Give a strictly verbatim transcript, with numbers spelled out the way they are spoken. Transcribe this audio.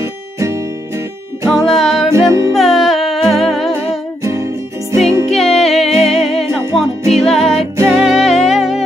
And all I remember is thinking I wanna be like them.